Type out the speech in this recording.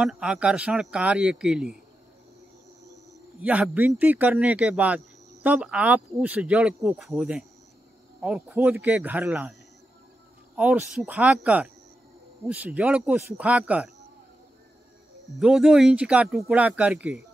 आकर्षण कार्य के लिए। यह विनती करने के बाद तब आप उस जड़ को खोदें और खोद के घर लाएं और सुखाकर, उस जड़ को सुखाकर 2-2 इंच का टुकड़ा करके।